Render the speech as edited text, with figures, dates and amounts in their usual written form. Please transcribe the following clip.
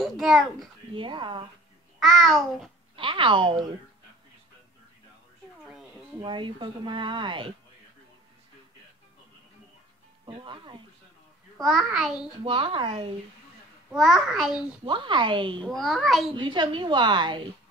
No. Yeah. Ow. Ow. Why are you poking my eye? Why? Why? Why? Why? Why? Why? You tell me why.